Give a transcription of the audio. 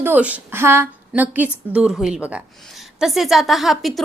दोष हा नक्कीच दूर होईल बघा. तसेच आता हा पितृ.